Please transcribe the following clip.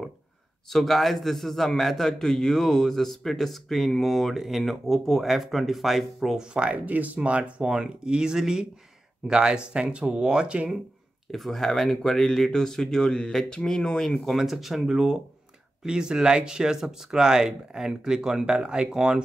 So guys, this is a method to use the split screen mode in Oppo F25 Pro 5G smartphone easily. Guys, thanks for watching. If you have any query related to this video, let me know in comment section below. Please like, share, subscribe and click on bell icon.